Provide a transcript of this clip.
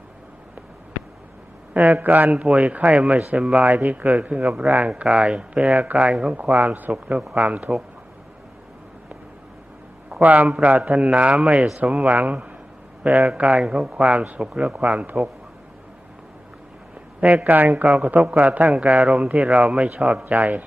อาการป่วยไข้ไม่สบายที่เกิดขึ้นกับร่างกายเป็นอาการของความสุขและความทุกข์ ความปรารถนาไม่สมหวัง เป็นอาการของความสุขและความทุกข์ ในการกระทบกระทั่งอารมณ์ที่เราไม่ชอบใจ